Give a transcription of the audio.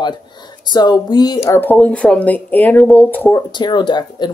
So we are pulling from the annual tarot deck, and